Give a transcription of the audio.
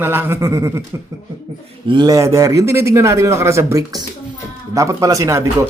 Na lang. Leather. Yung tinitingnan natin nung nakaraan sa bricks. Dapat pala sinabi ko.